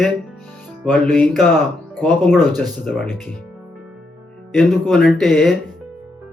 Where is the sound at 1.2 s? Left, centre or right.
Centre.